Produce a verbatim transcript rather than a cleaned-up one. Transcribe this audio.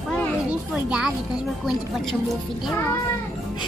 We're waiting for Daddy because we're going to watch a movie there.